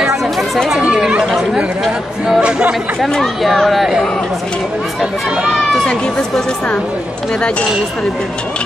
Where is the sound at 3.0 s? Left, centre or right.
Centre.